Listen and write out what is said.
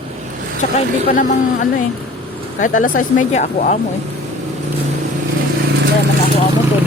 Tsaka hindi pa namang ano eh. Kahit alas 6:30, ako amo eh. Wala naman ako amo doon.